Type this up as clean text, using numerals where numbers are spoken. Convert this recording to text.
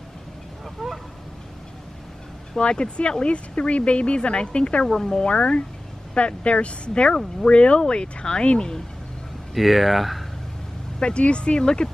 Well, I could see at least 3 babies, and I think there were more, but they're really tiny. Yeah. But do you see, look at